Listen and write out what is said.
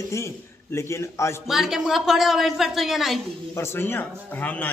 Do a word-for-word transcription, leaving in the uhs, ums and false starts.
थी, लेकिन आज मार के मुँह पड़े और परसों नहीं दी। परसों हम ना।